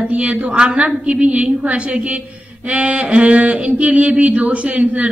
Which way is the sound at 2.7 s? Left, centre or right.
Right.